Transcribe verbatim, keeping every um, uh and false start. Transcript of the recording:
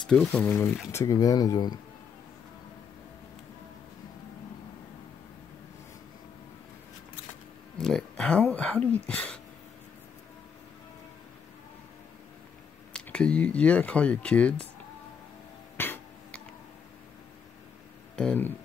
Steal from them and take advantage of them. Like, how, how do you... Cause you, you gotta call your kids and